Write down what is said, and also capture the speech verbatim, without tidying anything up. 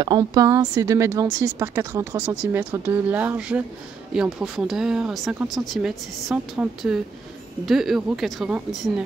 En pain, c'est deux mètres vingt-six par quatre-vingt-trois centimètres de large. Et en profondeur, cinquante centimètres, c'est cent trente-deux euros quatre-vingt-dix-neuf.